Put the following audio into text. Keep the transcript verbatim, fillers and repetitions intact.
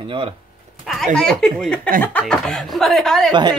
Señora. Ay, ay, uy. Ay.